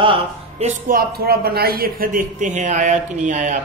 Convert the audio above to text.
इसको आप थोड़ा बनाइए, फिर देखते हैं आया कि नहीं आया।